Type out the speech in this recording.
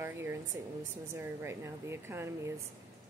Are here in St. Louis, Missouri right now. The economy is